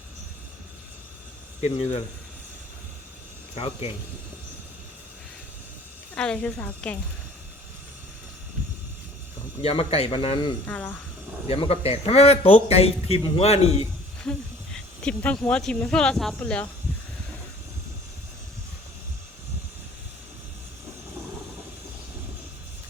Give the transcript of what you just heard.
เป็นอยู่เลย สาวแก่ง อะไรคือสาวแก่ง อย่ามาไก่ปานนั้น อ๋อเหรอ เดี๋ยวมันก็แตกทำไมไม่ตกใจทิมหัวนี่อีก ถิ่มทั้งหัวถิ่มทั้งโทรศัพท์ไปแล้ว